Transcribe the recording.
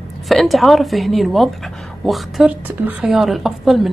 فأنت عارف هني الوضع واخترت الخيار الأفضل من.